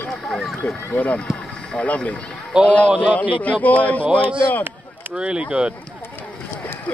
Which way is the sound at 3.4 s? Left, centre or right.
Left.